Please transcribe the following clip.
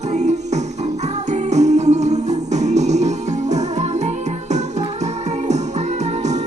I've been losing sleep, but I made up my mind.